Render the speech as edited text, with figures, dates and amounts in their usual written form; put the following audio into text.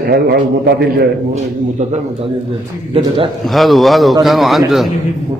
هذو مضادين. هذو كانوا عند.